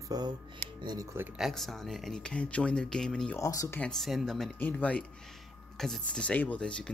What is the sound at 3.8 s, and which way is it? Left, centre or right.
Speech, centre.